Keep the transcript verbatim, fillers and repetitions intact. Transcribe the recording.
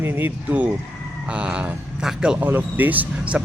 Need to uh, tackle all of this sa.